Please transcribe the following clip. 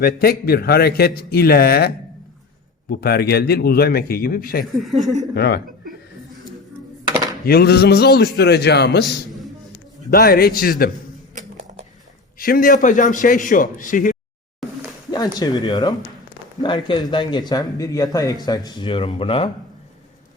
Ve tek bir hareket ile bu pergel değil, uzay mekiği gibi bir şey. Şuna bak. Yıldızımızı oluşturacağımız daireyi çizdim. Şimdi yapacağım şey şu. Sihir yan çeviriyorum. Merkezden geçen bir yatay eksen çiziyorum buna.